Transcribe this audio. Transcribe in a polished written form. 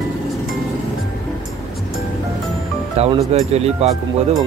டவுனுக்கு சொல்லி பார்க்கும்போது.